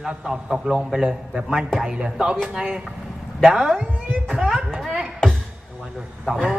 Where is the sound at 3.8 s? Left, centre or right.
Right.